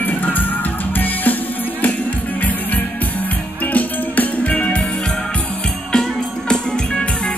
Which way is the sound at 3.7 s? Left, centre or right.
Left.